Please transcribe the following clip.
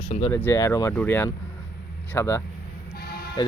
সুন্দর। এই যে অ্যারোমা ডুরিয়ান সাদা। এই।